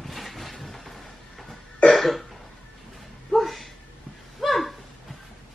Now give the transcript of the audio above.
Push. One.